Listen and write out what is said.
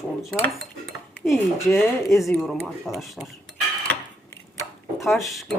Olacağız. İyice eziyorum arkadaşlar. Taş gibi.